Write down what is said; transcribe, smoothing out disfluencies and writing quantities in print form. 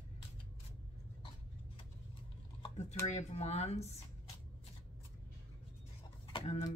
The Three of Wands and the